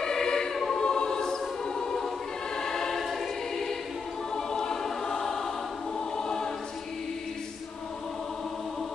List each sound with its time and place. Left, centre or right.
0.0 s choir: centre
0.7 s music: centre
2.5 s choir: centre